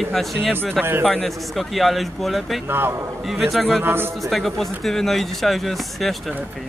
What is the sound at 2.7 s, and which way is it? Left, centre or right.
Speech, right.